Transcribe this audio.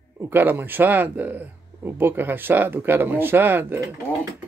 O cara manchada, o boca rachada, o cara manchada.